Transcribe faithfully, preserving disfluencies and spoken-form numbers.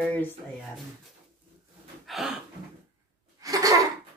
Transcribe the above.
Ayan.